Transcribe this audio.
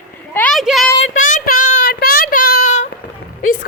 এই যে tata tata.